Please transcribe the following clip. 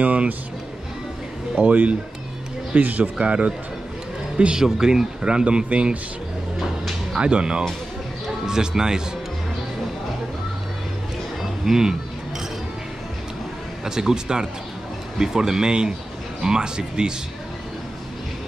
Onions, oil, pieces of carrot, pieces of green random things. I don't know. It's just nice. That's a good start before the main massive dish.